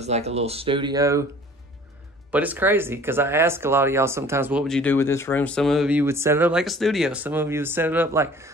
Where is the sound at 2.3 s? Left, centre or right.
Centre.